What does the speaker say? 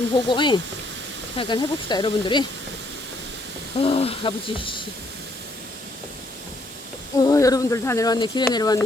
보고 약간 해봅시다, 여러분들이. 아버지 씨. 여러분들 다 내려왔네. 길에 내려왔네.